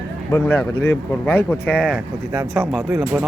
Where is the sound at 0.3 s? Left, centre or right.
Centre.